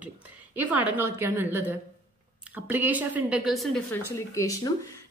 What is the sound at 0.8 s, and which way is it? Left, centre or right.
A woman's voice, centre.